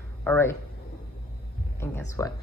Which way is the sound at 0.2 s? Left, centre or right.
Centre.